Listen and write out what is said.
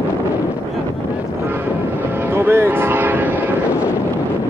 Go Bigs.